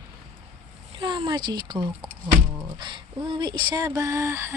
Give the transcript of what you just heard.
Mama si Coco. Uwi sa bahay.